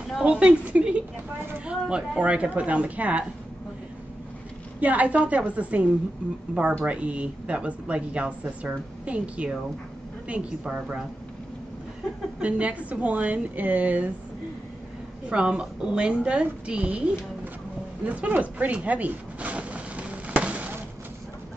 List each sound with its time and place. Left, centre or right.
0.2 s speech: centre
4.7 s a woman's voice: right
12.4 s speech: right
15.2 s a woman's voice: centre
18.0 s a sound: right